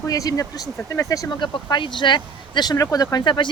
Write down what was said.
Zimne prysznice. Natomiast ja się mogę pochwalić, że w zeszłym roku do końca października.